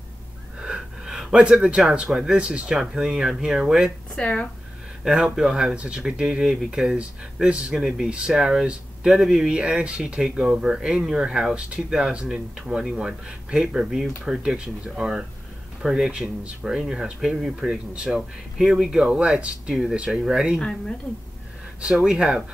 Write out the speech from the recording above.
What's up, the John Squad? This is John Pellini. I'm here with Sarah. And I hope you're all having such a good day today because this is going to be Sarah's WWE NXT TakeOver In Your House 2021 pay-per-view predictions. Are predictions for In Your House pay-per-view predictions. So here we go. Let's do this. Are you ready? I'm ready. So we have